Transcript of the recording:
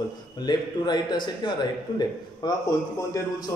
Left to right असेल किंवा right to left. बघा, कोणते कोणते रूल्स.